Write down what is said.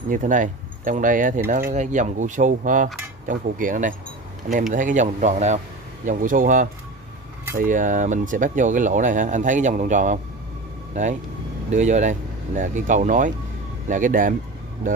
Như thế này. Trong đây thì nó có cái dòng cao su ha, trong phụ kiện này anh em thấy cái dòng tròn nào, dòng cao su ha. Thì mình sẽ bắt vô cái lỗ này ha, anh thấy cái dòng tròn tròn không? Đấy, đưa vô đây là cái cầu nối, là cái đệm.